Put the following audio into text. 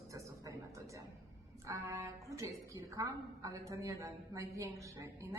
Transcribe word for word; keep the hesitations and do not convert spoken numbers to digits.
Sukcesu w tej metodzie. E, Kluczy jest kilka, ale ten jeden, największy i